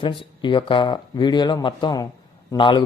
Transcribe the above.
Friends, ఈ యొక్క వీడియోలో మొత్తం 4.